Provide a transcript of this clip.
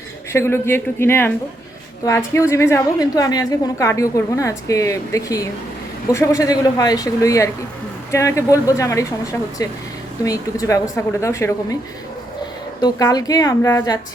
সেগুলো গিয়ে একটু কিনে আনবো। তো আজকেও জিমে যাবো, কিন্তু আমি আজকে কোনো কার্ডিও করবো না। আজকে দেখি বসে বসে যেগুলো হয় সেগুলোই আর কি। ট্রেনারকে বলবো যে আমার এই সমস্যা হচ্ছে, তুমি একটু কিছু ব্যবস্থা করে দাও, সেরকমই। তো কালকে আমরা যাচ্ছি।